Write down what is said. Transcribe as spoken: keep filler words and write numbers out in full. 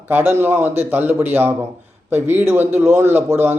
கடன்லாம் வந்து தள்ளுபடி ஆகும். இப்போ வீடு வந்து லோனில் போடுவாங்க.